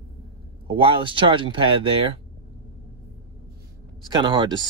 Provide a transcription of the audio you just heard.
A wireless charging pad there. It's kind of hard to